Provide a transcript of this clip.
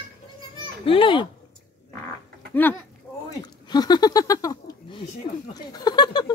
No. Na. Uy.